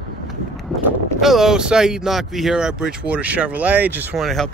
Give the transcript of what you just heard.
Hello, Saeed Naqvi here at Bridgewater Chevrolet. Just want to help